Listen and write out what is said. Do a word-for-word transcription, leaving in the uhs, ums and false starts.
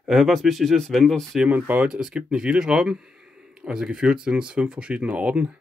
Äh, was wichtig ist, wenn das jemand baut, es gibt nicht viele Schrauben. Also gefühlt sind es fünf verschiedene Arten.